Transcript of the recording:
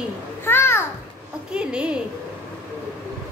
हाँ। अकेले?